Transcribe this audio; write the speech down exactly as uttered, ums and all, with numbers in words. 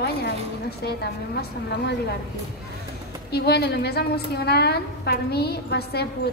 I no sé, també em va semblar molt divertit. I bueno, el més emocionant per mi va ser.